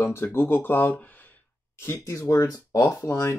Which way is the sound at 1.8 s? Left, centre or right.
Left.